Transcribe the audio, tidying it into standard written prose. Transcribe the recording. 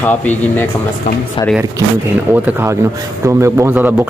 کھا پی گھنے کم از کم، ساݙے گھر کنوں تے ہن، او تے کھا گھنوں، کیوں میرے کوں بہت زیادہ بکھ۔